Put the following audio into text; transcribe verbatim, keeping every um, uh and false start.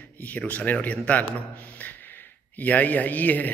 y Jerusalén Oriental, ¿no? Y ahí, ahí.